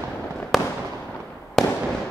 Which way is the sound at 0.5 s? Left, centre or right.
Centre.